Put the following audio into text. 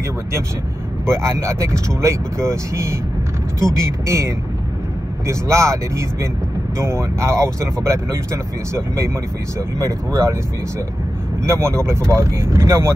Get redemption. But I think it's too late because he's too deep in this lie that he's been doing. I was standing for black people. No, you standing for yourself. You made money for yourself. You made a career out of this for yourself. You never wanted to go play football again. You never wanted.